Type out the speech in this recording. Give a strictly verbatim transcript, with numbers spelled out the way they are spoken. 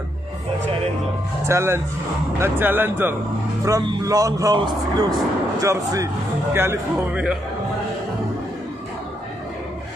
The Challenger. Challenge. The Challenger from Long House, New Jersey, California.